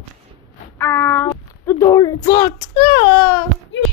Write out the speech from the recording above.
Ow. The door is locked. Ah!